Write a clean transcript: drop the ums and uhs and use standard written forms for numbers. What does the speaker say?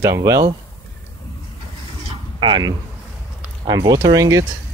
Done well. I'm watering it.